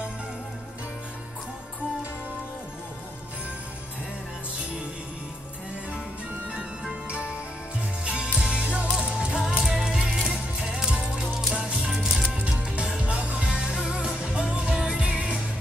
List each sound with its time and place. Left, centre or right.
6.5 s music: centre